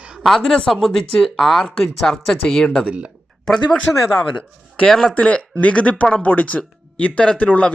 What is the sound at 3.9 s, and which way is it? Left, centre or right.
Speech, left.